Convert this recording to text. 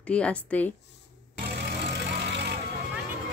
असते.